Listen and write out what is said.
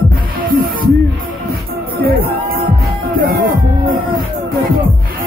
Ok. T'es propre. T'es propre.